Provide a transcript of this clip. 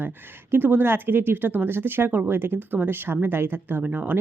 কিন্তু বন্ধুরা, আজকে যে টিপসটা তোমাদের সাথে শেয়ার করবো, এতে কিন্তু তোমাদের সামনে দাঁড়িয়ে থাকতে হবে না। অনেক।